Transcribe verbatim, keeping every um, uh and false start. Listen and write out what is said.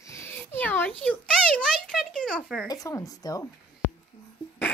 Yeah, you. Hey, why are you trying to get it off her? It's on still.